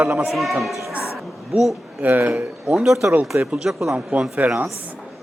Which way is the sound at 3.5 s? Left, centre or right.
Centre.